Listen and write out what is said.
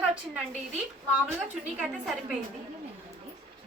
వచ్చిందండి ఇది. మామూలుగా చున్నీకి అయితే సరిపోయింది.